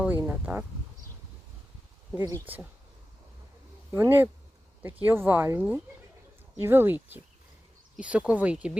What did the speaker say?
Малина, так? Дивіться. Вони такі овальні і великі, і соковиті.